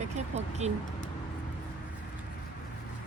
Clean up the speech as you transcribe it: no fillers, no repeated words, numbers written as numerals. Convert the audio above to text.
แค่พอกิน